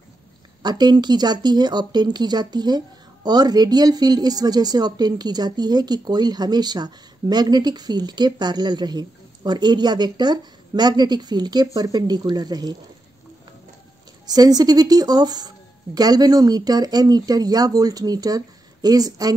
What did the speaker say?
Attain की जाती है, ऑब्टेन की जाती है, और रेडियल फील्ड इस वजह से ऑब्टेन की जाती है कि कॉइल हमेशा मैग्नेटिक फील्ड के पैरेलल रहे और area vector magnetic field के परपेंडिकुलर रहे। Sensitivity of galvanometer, ammeter या वोल्टमीटर is